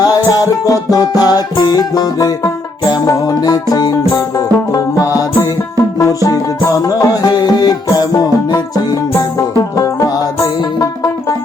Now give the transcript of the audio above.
আর কত থাকি দূরে, কেমনে চিনব তোমারে মুর্শিদ ধন হে, কেমনে চিনব তোমারে।